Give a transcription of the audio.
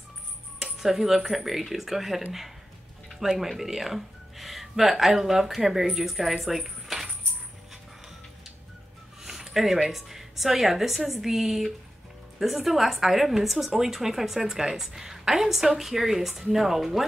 So if you love cranberry juice, go ahead and like my video. But I love cranberry juice, guys. Like, anyways, so yeah, this is the last item, and this was only 25 cents, guys. I am so curious to know what